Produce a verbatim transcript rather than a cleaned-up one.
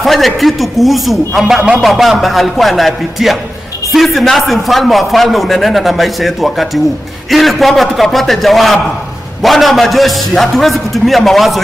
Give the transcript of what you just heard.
Afanye kitu kuhusu amba, mambo ambayo alikuwa anayapitia. Sisi nasi, mfalme wa falme, unanena na maisha yetu wakati huu, ili kwamba tukapate jawabu. Bwana wa majeshi, hatuwezi kutumia mawazo.